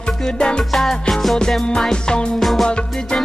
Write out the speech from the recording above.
Good them child, so them my son you was the.